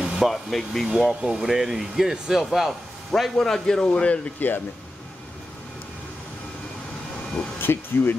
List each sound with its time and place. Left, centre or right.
0.0 s a sound: centre
0.3 s speech: centre
3.1 s speech: centre
7.6 s speech: left